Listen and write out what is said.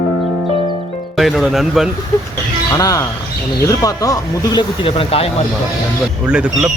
என்னோட நண்பன். ஆனால் ஒன்று எதிர்பார்த்தோம், முதுகுலே குத்தி அப்புறம் காயமாக இருக்கும். நண்பன் உள்ள இதுக்குள்ளே.